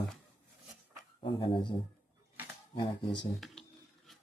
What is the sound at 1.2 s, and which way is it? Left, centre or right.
Speech, left.